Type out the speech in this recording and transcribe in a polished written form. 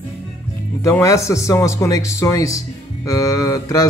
Então essas são as conexões.